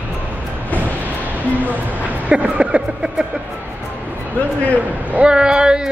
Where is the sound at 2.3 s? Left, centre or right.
Right.